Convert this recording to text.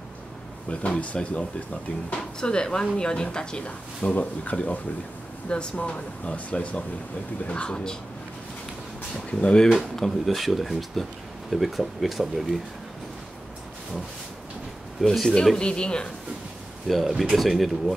By the time we slice it off, there's nothing. So that one you didn't touch it lah? No, but we cut it off already. The small one. Slice off already. I take the hamster here. Okay, now wait, wait. Come, just show the hamster. It wakes up already. Oh. You want to see the leg? Still bleeding ah? Yeah, a bit. That's why you need to wash.